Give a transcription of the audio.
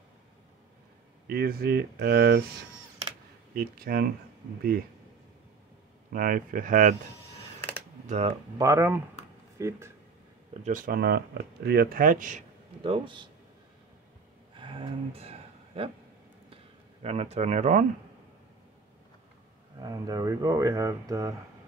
Easy as it can be. Now if you had the bottom feet, you just wanna reattach those, and yep, gonna turn it on, and there we go. We have the